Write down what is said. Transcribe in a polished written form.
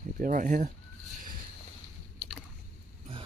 You'll be alright here.